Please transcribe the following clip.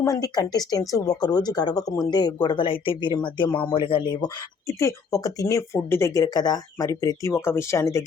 మంది కంటెస్టెంట్స్ ఒక రోజు గడవక ముందే గొడవలు అయితే వీరి మధ్య మామూలుగా లేవు. అయితే ఒక తినే ఫుడ్ దగ్గర కదా, మరి ప్రతి ఒక్క విషయాన్ని దగ్గర.